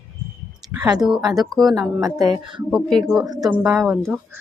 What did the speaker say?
ಅದಕ್ಕೂ ನಮ್ಮ ಮತ್ತು ಉಪ್ಪಿಗೂ ತುಂಬ ಒಂದು.